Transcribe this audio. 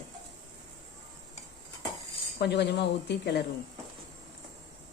கொஞ்சம் கொஞ்சமாக ஊற்றி கிளறுவோம்.